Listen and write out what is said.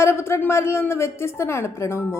താരപുത്രന്മാരിൽ നിന്ന് വ്യത്യസ്തനാണ് പ്രണവ്.